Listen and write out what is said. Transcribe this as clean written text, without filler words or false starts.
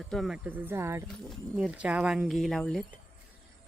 टोमॅटोचं झाड, मिरच्या, वांगी लावलेत.